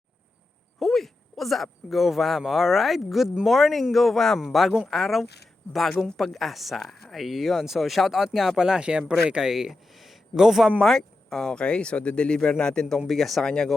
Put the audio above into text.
Huy! What's up, GoFam? Alright, good morning, GoFam! Bagong araw, bagong pag-asa. Ayun, so shout out nga pala syempre kay GoFam Mark. Okay, so de-deliver natin tong bigas sa kanya, Go.